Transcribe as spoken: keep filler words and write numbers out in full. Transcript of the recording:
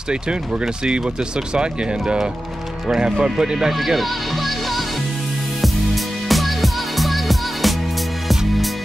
Stay tuned. We're gonna see what this looks like, and uh, we're gonna have fun putting it back together.